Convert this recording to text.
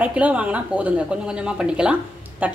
1/2 kilo வாங்கினா போதுங்க, கொஞ்சம் கொஞ்சமாக பண்ணிக்கலாம்.